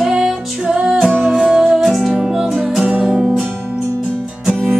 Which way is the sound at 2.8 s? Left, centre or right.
Right.